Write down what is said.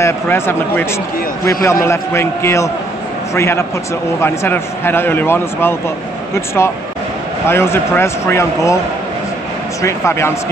Perez having a great, great play on the left wing. Gale, free header, puts it over, and he's had a header earlier on as well, but good start. Ayoze Perez, free on goal. Straight to Fabianski.